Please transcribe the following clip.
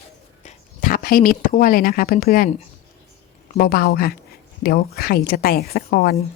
ทับให้มิดทั่วเลยนะคะเพื่อนๆ เบาๆค่ะ เดี๋ยวไข่จะแตกซะก่อน